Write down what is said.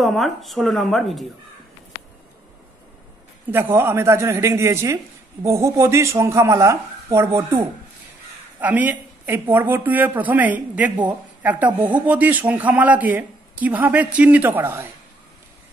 আমার 16 নম্বর ভিডিও। দেখো, আমি তার জন্য হেডিং দিয়েছি বহুপদী সংখ্যামালা পর্ব 2। আমি এই পর্ব 2 এর প্রথমেই দেখব একটা বহুপদী সংখ্যামালাকে কিভাবে চিহ্নিত করা হয়।